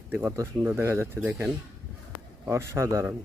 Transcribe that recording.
কত সুন্দর দেখা যাচ্ছে দেখেন, অসাধারণ।